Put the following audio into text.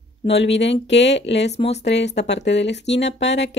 No olviden que les mostré esta parte de la esquina para que